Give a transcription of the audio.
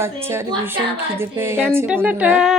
বাচ্চার ভীষণ খিদে পেয়ে গেছে বন্ধুরা।